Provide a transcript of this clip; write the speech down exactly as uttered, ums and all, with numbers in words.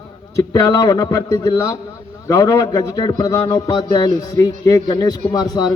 చిట్యాల, వనపర్తి జిల్లా గౌరవ గజిటెడ్ ప్రధానోపాధ్యాయులు శ్రీ కె గణేష్ కుమార్ సార్.